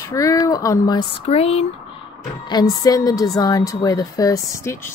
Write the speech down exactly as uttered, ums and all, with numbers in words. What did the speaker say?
Through on my screen and send the design to where the first stitch